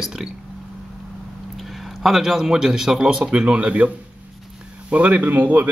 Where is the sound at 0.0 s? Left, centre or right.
Centre.